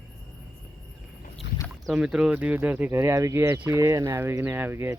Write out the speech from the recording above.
તો મિત્રો, દિયોદરથી ઘરે આવી ગયા છીએ અને આવીને આવી ગયા.